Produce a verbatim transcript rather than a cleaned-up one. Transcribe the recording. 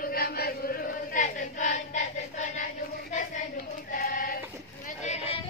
Gambar guru tak tentuan, tak tentuan, nahnu mumtaz, nahnu mumtaz.